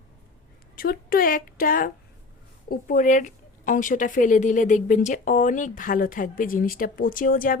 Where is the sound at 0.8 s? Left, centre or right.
Left.